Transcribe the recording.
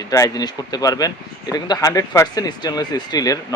Dry জিনিস করতে পারবেন। এটা কিন্তু 100% স্টেনলেস স্টিলের।